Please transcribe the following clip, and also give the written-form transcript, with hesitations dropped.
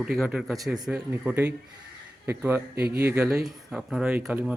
কুটিঘাটের কাছে এসে নিকটেই একটু এগিয়ে গেলেই আপনারা এই কালীমা।